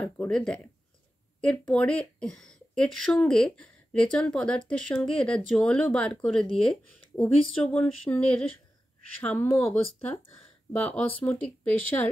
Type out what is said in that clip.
করে দেয়। এরপরে এর সঙ্গে রেচন পদার্থের সঙ্গে এরা জলও বার করে দিয়ে অভিস্রবণের সাম্য অবস্থা বা অসমোটিক প্রেশার।